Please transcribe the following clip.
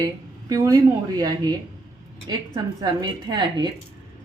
पिवळी मोहरी आहे, 1 चमचा मेथ्या आहेत.